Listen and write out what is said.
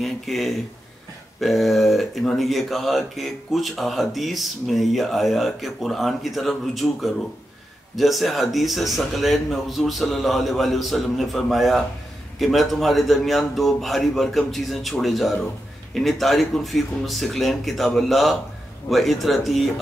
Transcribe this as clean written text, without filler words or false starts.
कि इन्होंने ये कहा कि कुछ अहादीस में ये आया कि कुरान की तरफ रुजू करो, जैसे हदीस सकलैन में हुजूर सल्लल्लाहु अलैहि वसल्लम ने फरमाया कि मैं तुम्हारे दरमियान दो भारी भरकम चीज़ें छोड़े जा रहा हूँ, इन्हें तारिकुन फ़ीकुम सकलैन किताब अल्लाह व इतरती।